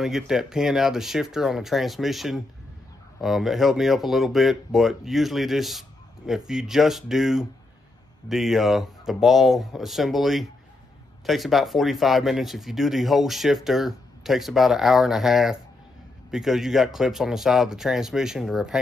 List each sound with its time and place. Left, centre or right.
0.0 s speech: centre